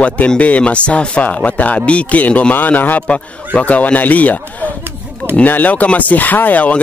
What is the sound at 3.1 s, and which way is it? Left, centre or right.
Speech, left.